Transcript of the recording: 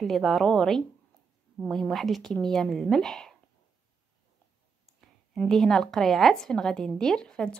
اللي ضروري، المهم واحد الكمية من الملح. عندي هنا القريعات فين غادي ندير. فأنتم.